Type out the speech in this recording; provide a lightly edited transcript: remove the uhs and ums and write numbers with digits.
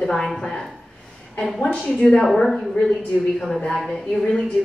Divine plan. And once you do that work, you really do become a magnet. You really do.